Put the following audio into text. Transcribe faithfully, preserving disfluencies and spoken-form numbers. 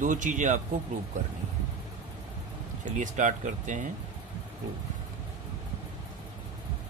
दो चीज़ें आपको प्रूव करनी है। चलिए स्टार्ट करते हैं प्रूफ।